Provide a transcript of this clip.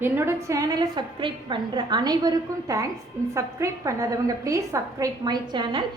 என்னோட சேனலை சப்ஸ்கிரைப் பண்ணுற அனைவருக்கும் thanks. Subscribe பண்ணாதவங்க please subscribe my channel.